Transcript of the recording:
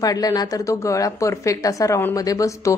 पाडला ना तर तो गळा परफेक्ट असा राऊंडमध्ये बसतो.